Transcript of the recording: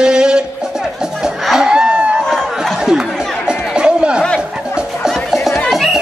Oma.